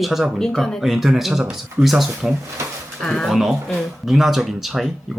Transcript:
찾아보니까 인터넷. 인터넷 찾아봤어. 의사소통, 그 언어, 문화적인 차이 이거.